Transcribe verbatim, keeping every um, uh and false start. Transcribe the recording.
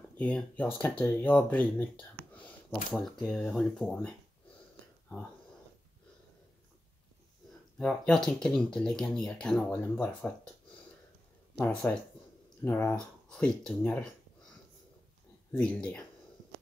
Det, jag ska inte, jag bryr mig inte vad folk eh, håller på med. Ja. Jag, jag tänker inte lägga ner kanalen bara för att bara för att några skitungar vill det.